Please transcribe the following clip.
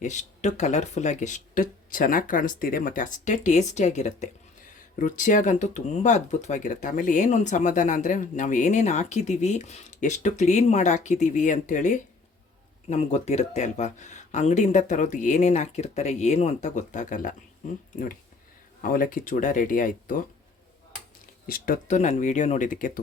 ಎಷ್ಟು ಕಲರ್ಫುಲ್ಲಾಗಿ ಎಷ್ಟು ಚೆನ್ನಾಗಿ ಕಾಣಿಸ್ತಿದೆ ಮತ್ತು ಅಷ್ಟೇ ಟೇಸ್ಟಿಯಾಗಿರುತ್ತೆ. ರುಚಿಯಾಗಂತೂ ತುಂಬ ಅದ್ಭುತವಾಗಿರುತ್ತೆ. ಆಮೇಲೆ ಏನೊಂದು ಸಮಾಧಾನ ಅಂದರೆ, ನಾವು ಏನೇನು ಹಾಕಿದ್ದೀವಿ, ಎಷ್ಟು ಕ್ಲೀನ್ ಮಾಡಿ ಹಾಕಿದ್ದೀವಿ ಅಂಥೇಳಿ ನಮ್ಗೆ ಗೊತ್ತಿರುತ್ತೆ ಅಲ್ವಾ? ಅಂಗಡಿಯಿಂದ ತರೋದು ಏನೇನು ಹಾಕಿರ್ತಾರೆ ಏನು ಅಂತ ಗೊತ್ತಾಗಲ್ಲ. ನೋಡಿ, ಅವಲಕ್ಕಿ ಚೂಡ ರೆಡಿ ಆಯಿತು. ಇಷ್ಟೊತ್ತು ನನ್ನ ವೀಡಿಯೋ ನೋಡಿದ್ದಕ್ಕೆ.